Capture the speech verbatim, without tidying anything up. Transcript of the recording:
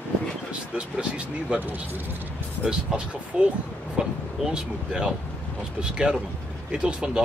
Dis dis presies nie wat ons doen nie. Is as gevolg van ons model, ons beskerming, het ons vandag.